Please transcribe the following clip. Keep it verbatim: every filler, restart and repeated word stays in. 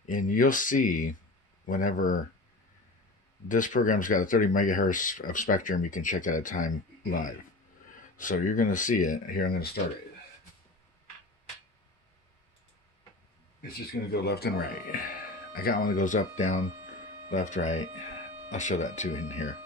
And you'll see whenever this program's got a thirty megahertz of spectrum, you can check at a time live. So you're gonna see it. Here, I'm gonna start it. It's just gonna go left and right. I got one that goes up, down, left, right. I'll show that too in here.